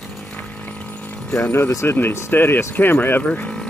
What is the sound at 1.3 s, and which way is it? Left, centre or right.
Speech, left.